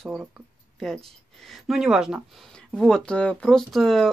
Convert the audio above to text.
45. Ну, неважно. Вот, просто.